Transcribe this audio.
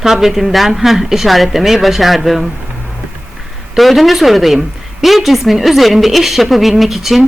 Tabletimden işaretlemeyi başardım. Dördüncü sorudayım. Bir cismin üzerinde iş yapabilmek için